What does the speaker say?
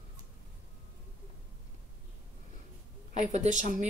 Hei for det Champignon.